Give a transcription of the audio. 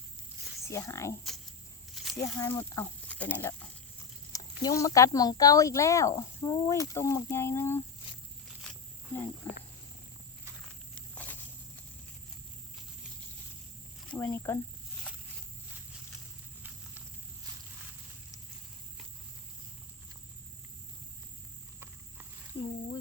เสียหาย เสียหายหมด เอ้า ไปไหนแล้ว ยุงมากัดหม่องเก่าอีกแล้ว โอ้ย ตุ่มบักใหญ่นึง นั่น ไว้นี่ก่อน อุ้ย